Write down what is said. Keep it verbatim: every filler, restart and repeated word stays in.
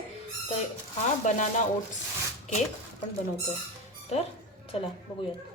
तर हा banana oats cake आपण बनवतो. तर चला बघूयात.